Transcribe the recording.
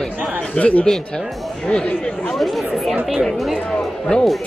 Was it ube and taro? What was it? I think it's the same thing, isn't it? No.